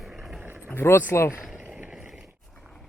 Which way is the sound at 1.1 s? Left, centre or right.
Left.